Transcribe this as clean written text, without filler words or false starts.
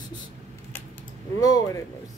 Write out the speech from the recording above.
Lord have mercy.